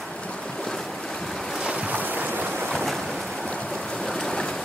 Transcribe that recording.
(no speech)